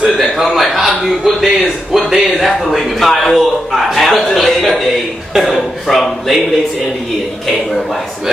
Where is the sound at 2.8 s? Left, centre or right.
Centre.